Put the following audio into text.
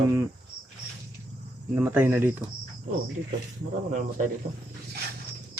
Namatay na dito. Oh, dito. Marami na namatay dito.